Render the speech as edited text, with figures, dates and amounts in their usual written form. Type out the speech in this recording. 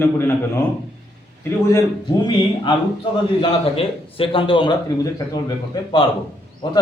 করি না কেন, ত্রিভুজের ভূমি আর উচ্চতা যদি জানা থাকে, সেখান থেকেও আমরা ত্রিভুজের ক্ষেত্রফল বের করতে পারবো। অর্থাৎ।